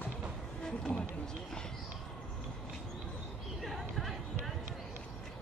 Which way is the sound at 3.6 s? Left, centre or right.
Centre.